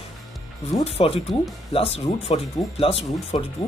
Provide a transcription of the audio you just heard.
Root 42 plus root 42 plus root 42.